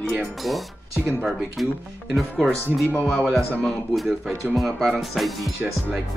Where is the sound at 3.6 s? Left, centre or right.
Centre.